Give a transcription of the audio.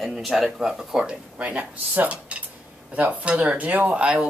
And Ninjatic about recording right now. So, without further ado, I will